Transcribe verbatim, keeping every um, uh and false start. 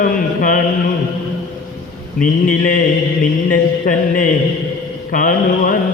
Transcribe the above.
കാണുന്നു. നിന്നിലെ നിന്നെ തന്നെ കാണുവാൻ.